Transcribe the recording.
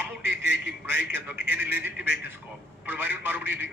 Mammootty taking break എന്നൊക്കെ, any legitimate scope. അപ്പോൾ വരുൺ മറുപടി.